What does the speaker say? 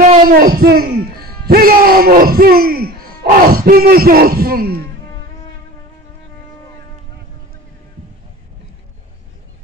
Selam olsun, selam olsun, ahdımız olsun.